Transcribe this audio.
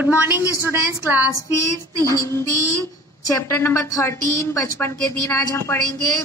Good morning students, class fifth Hindi chapter number 13 बचपन के दिन आज हम पढ़ेंगे।